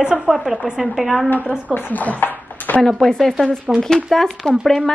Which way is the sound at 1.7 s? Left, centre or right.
Left.